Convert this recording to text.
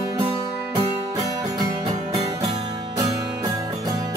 (no speech)